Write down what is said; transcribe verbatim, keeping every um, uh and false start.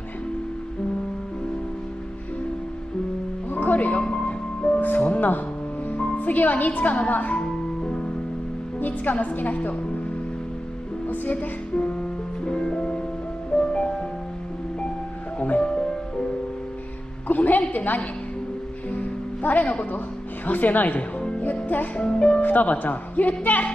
怒るよ。そんな。次はニチカの番。ニチカの好きな人教えて。ごめん。ごめんって何？誰のこと？言わせないでよ。言って。双葉ちゃん。言って。